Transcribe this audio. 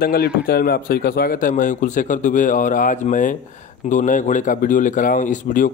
दंगल YouTube channel में आप सभी का स्वागत है। मैं हूं कुलशेखर दुबे और आज मैं दो नए घोड़े का वीडियो लेकर आया हूं। इस वीडियो।